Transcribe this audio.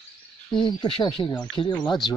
Ih, nekk acu ara k-iniɣ, nekkini wellah ad.